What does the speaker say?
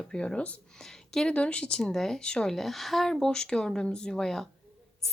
Yapıyoruz. Geri dönüş için de şöyle her boş gördüğümüz yuvaya.